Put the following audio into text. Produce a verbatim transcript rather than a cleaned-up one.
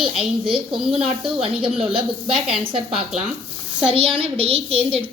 ஐந்து கொங்கு நாட்டு வணிகம்ல உள்ள book back answer பார்க்கலாம். சரியான விடையை தேர்ந்தெடுத்து.